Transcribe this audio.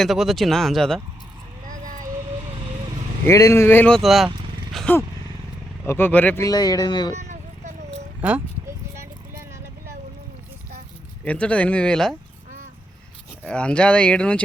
ఎంత కోత వచ్చిందా అంజాదా? 7-8 వేలు పోతుందా? ఒక్కో గొర్రె పిల్ల 7-8 ఆ? ఎంత ఉంటుంది? 8,000 అంజాదా? 7 నుంచి.